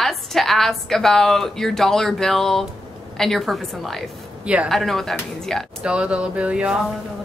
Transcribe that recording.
Asked to ask about your dollar bill and your purpose in life. Yeah. I don't know what that means yet. Dollar, dollar bill, y'all.